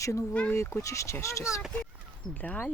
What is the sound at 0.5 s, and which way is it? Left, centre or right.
Speech, left.